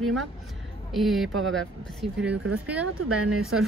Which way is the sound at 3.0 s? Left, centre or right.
Right.